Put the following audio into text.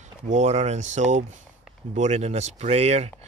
Water and soap, put it in a sprayer.